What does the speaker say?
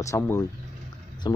60.